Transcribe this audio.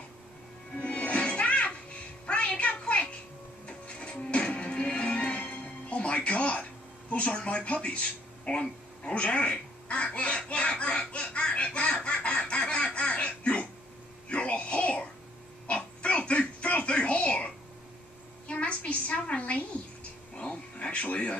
Stop! Brian, come quick! Oh my God! Those aren't my puppies. Well, whose are they? You're a whore! A filthy, filthy whore! You must be so relieved. Well, actually, I